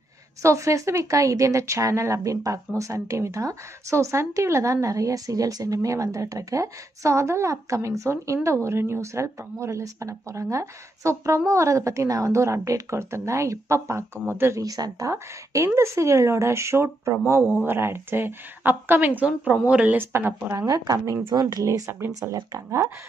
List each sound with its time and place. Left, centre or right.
0.4 s speech: right
14.6 s speech: right; by 20.0 s centre
20.0 s speech: right
20.5 s a woman's voice: right
21.3 s speech: right
21.6 s speech: right
22.2 s speech: right